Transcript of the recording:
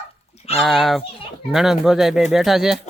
આ નણંદ ભોજાઈ બે બેઠા છે.